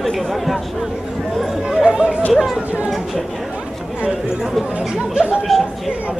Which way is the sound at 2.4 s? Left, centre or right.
Centre.